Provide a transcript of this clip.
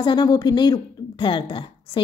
है ना वो फिर नहीं रुक ठहरता है, सही।